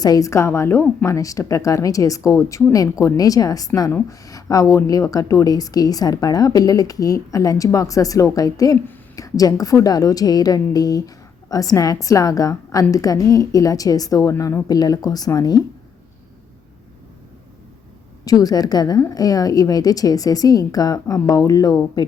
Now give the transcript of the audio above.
Size కావాలో మన ఇష్ట ప్రకారమే చేసుకోవచ్చు. నేను కొన్నే చేస్తున్నాను, ఓన్లీ ఒక 2 డేస్కి సరిపడా. పిల్లలకి లంచ్ బాక్సెస్లోకి అయితే జంక్ ఫుడ్ అలో చేయరండి, స్నాక్స్ లాగా, అందుకని ఇలా చేస్తూ ఉన్నాను పిల్లల కోసం అని. చూసారు కదా, ఇవైతే చేసేసి ఇంకా బౌల్లో.